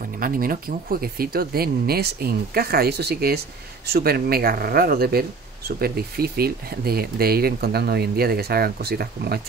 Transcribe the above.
Pues ni más ni menos que un jueguecito de NES en caja. Y eso sí que es súper mega raro de ver, súper difícil de ir encontrando hoy en día, de que salgan cositas como esta.